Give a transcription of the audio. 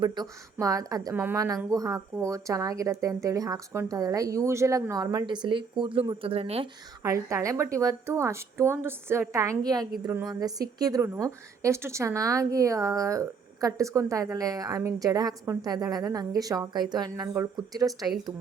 ಬಿಟ್ಟು ಅದು ಮಮ್ಮ ನನಗೂ ಹಾಕು, ಚೆನ್ನಾಗಿರತ್ತೆ ಅಂತೇಳಿ ಹಾಕ್ಸ್ಕೊತಾ ಇದ್ದಾಳೆ. ಯೂಶ್ವಲಾಗಿ ನಾರ್ಮಲ್ ಡೇಸಲ್ಲಿ ಕೂದಲು ಮುಟ್ಟಿದ್ರೇ ಅಳ್ತಾಳೆ. ಬಟ್ ಇವತ್ತು ಅಷ್ಟೊಂದು ಟ್ಯಾಂಗಿ ಆಗಿದ್ರು, ಅಂದರೆ ಸಿಕ್ಕಿದ್ರು ಎಷ್ಟು ಚೆನ್ನಾಗಿ ಕಟ್ಟಿಸ್ಕೊತಾ ಇದ್ದಾಳೆ, I mean ಜಡೆ ಹಾಕ್ಸ್ಕೊತಾ ಇದ್ದಾಳೆ ಅಂದರೆ ನನಗೆ ಶಾಕ್ ಆಯಿತು. ಆ್ಯಂಡ್ ನನ್ಗೆ ಅವಳು ಕೂತಿರೋ ಸ್ಟೈಲ್ ತುಂಬ.